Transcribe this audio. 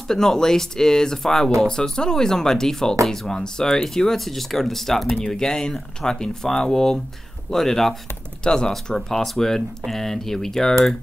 But not least is a firewall. So it's not always on by default, these ones. So if you were to just go to the start menu again, type in firewall, load it up, it does ask for a password, and here we go.